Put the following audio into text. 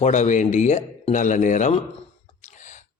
போட வேண்டிய நல்ல நேரம்.